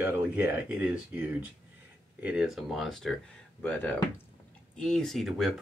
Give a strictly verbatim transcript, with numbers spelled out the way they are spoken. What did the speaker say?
Yeah, it is huge. It is a monster, but uh, easy to whip.